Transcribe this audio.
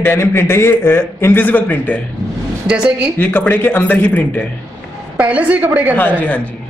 Denim print है, ये invisible print है। जैसे कि ये कपड़े के अंदर ही प्रिंट है, पहले से ही कपड़े के अंदर। हाँ जी, हाँ जी।